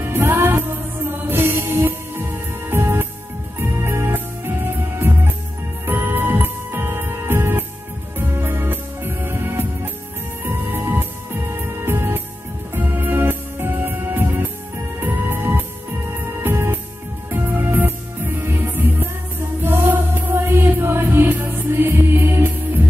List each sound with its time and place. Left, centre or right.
0.0 s music: right